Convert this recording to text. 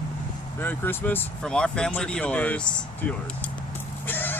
Merry Christmas. From our family to yours. To yours.